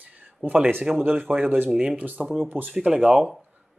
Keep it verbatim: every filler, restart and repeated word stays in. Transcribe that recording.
Como falei, esse aqui é um modelo de quarenta e dois milímetros, então para o meu pulso fica legal.